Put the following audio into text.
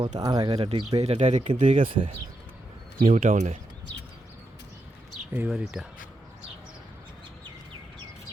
আড়াই গাড়ি ঢুকবে, এটা ডাইরেক্ট কিন্তু হয়ে গেছে নিউ টাউনে এই বাড়িটা।